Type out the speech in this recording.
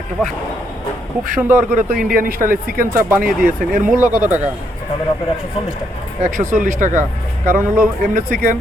খুব সুন্দর করে তো ইন্ডিয়ান স্টাইলে চিকেন চাপ বানিয়ে দিয়েছেন, এর মূল্য কত টাকা? এটা হলো আপনার 140 টাকা। 140 টাকা। কারণ হলো এমনি চিকেন।